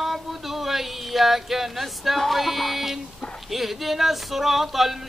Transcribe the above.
نعبد وإياك نستعين. اهدنا الصراط.